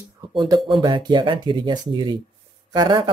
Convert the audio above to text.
untuk membahagiakan dirinya sendiri. Karena